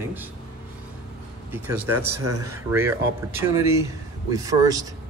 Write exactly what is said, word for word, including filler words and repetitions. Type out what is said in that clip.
Because that's a rare opportunity. We first